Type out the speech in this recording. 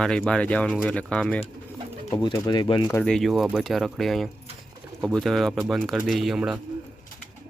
મારે બહાર જવાનું હોય એટલે કામે. કબૂતર બધા બંધ કરી દઈ. આ બચ્ચા રખડે અહીંયા. કબૂતર આપણે બંધ કરી દઈએ હમણાં.